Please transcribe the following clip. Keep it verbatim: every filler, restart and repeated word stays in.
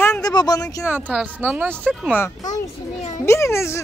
Sen de babanınkini atarsın. Anlaştık mı? Hangisini yani? Biriniz.